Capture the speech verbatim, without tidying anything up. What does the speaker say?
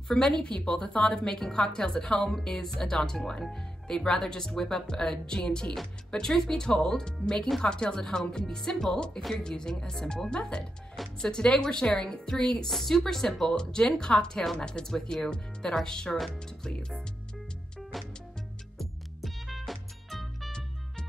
For many people, the thought of making cocktails at home is a daunting one. They'd rather just whip up a G and T. But truth be told, making cocktails at home can be simple if you're using a simple method. So today we're sharing three super simple gin cocktail methods with you that are sure to please.